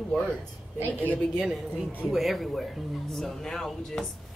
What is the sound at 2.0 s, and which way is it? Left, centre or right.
A woman's voice, centre.